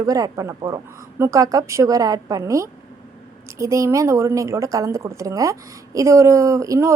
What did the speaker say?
Sugar add பண்ண போகிறோம். 3/4 cup sugar add பண்ணி இதையுமே அந்த உருண்டைகளோட கலந்து கொடுத்துருங்க. இது ஒரு இன்னும்.